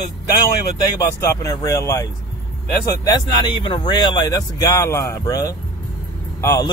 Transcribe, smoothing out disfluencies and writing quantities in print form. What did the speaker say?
They don't even think about stopping at red lights. That's not even a red light. That's a guideline, bruh. Oh, look.